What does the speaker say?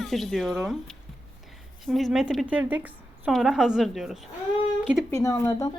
Bitir diyorum. Şimdi hizmeti bitirdik. Sonra hazır diyoruz. Gidip binalardan.